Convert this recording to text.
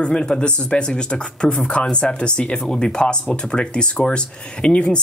But this is basically just a proof of concept to see if it would be possible to predict these scores. And you can